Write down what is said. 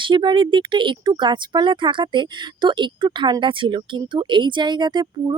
মাসির বাড়ির দিকটা একটু গাছপালা থাকাতে তো একটু ঠান্ডা ছিল, কিন্তু এই জায়গাতে পুরো।